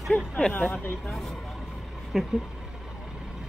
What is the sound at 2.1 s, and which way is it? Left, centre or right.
Speech, centre.